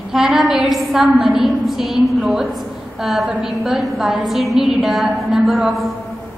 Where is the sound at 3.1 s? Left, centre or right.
Centre.